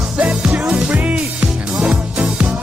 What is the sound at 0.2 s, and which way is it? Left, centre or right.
Music, centre.